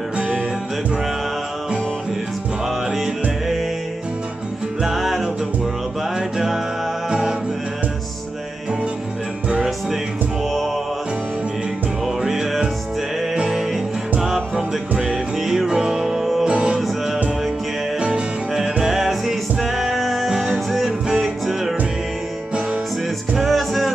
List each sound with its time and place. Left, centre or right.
2.9 s music: centre
4.8 s music: centre
12.2 s music: centre
16.4 s music: right
17.9 s music: centre
18.5 s music: centre
23.3 s music: centre